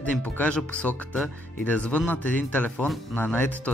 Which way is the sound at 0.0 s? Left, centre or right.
Centre.